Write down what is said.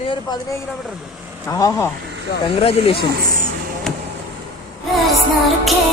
ഒരു 17 കിലോമീറ്റർ ഉണ്ട്. Aaha, congratulations. But it's not okay.